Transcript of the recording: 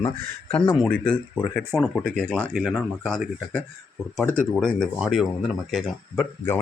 கண்ணை மூடிட்டு ஒரு ஹெட்ஃபோனை போட்டு கேட்கலாம். இல்லைன்னா நம்ம காது கிட்டக்க ஒரு படுத்துட்டு கூட இந்த ஆடியோவை வந்து நம்ம கேட்கலாம். பட்.